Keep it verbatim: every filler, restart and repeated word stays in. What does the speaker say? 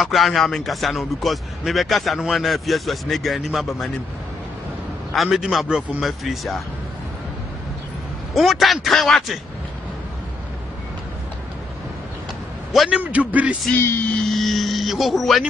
Koraa hwɛ a menkasa no because mebɛkasa no ho ana Afia Schwarzenegger anim aba m'anim amedi m'aborɔfo ma firi saa. Wo ho tantan wate. W'anim dwubirisii hohoro w'anim.